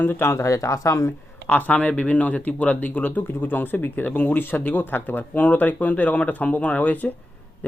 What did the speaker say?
Chance দেখা যাচ্ছে। আসামের বিভিন্ন অংশে, ত্রিপুরার দিকগুলোতেও কিছু কিছু অংশে বিক্ষিপ্ত এবং উড়িষ্যার দিকেও থাকতে পারে। 15 তারিখ পর্যন্ত এরকম একটা সম্ভাবনা রয়েছে।